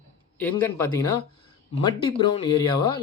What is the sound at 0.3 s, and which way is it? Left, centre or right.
Speech, centre.